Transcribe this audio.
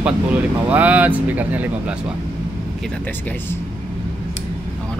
45 watt, speakernya 15 watt. Kita tes guys. On.